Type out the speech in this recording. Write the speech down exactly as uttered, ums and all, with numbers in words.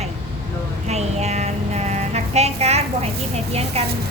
โดย ให้อันน่ะฮักแพงกันบ่ให้คิดให้เถียงกัน.